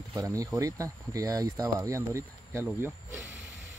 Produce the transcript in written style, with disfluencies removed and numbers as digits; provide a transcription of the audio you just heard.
Para mi hijo ahorita, porque ya ahí estaba viendo ahorita, ya lo vio.